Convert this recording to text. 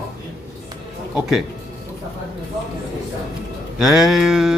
오케이. 에이.